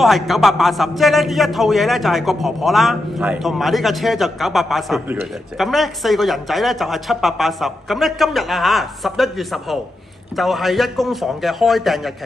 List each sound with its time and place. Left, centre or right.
0.0 s a man's voice: centre